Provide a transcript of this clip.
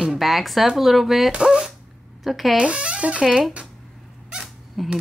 He backs up a little bit. Ooh, it's okay, it's okay. And he